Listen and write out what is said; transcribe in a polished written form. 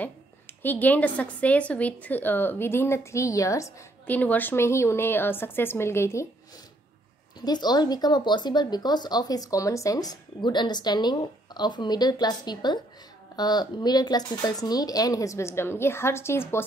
He gained success within 3 years. 3 वर्ष में ही उन्हें सक्सेस मिल गई थी। This all become a possible because of his common sense, good understanding of middle class people's need and his wisdom. ये हर चीज़।